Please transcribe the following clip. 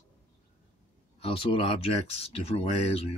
Household objects, different ways.